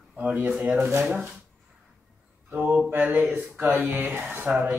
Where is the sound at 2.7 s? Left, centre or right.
Right.